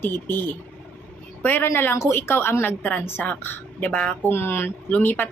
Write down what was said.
Pwera na lang kung ikaw ang nag-transact, 'di ba? Kung lumipat